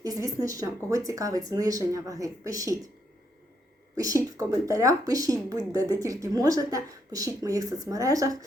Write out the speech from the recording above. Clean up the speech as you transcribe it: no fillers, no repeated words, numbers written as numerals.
І звісно, що кого цікавить зниження ваги, пишіть. Пишіть в коментарях, пишіть будь-де, де тільки можете, пишіть в моїх соцмережах.